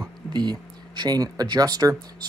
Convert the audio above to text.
The chain adjuster.